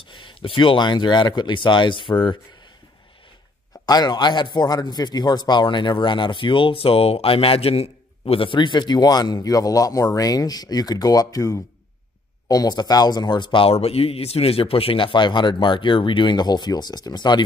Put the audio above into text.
The fuel lines are adequately sized for, I don't know, I had 450 horsepower and I never ran out of fuel. So I imagine with a 351, you have a lot more range. You could go up to almost 1,000 horsepower, but as soon as you're pushing that 500 mark, you're redoing the whole fuel system. It's not even